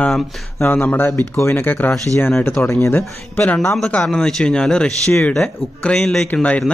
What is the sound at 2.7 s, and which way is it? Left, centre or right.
Speech, left.